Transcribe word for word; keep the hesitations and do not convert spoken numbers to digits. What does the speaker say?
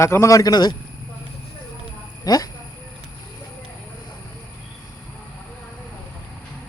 അക്രമം കാണിക്കണത്? ഏ?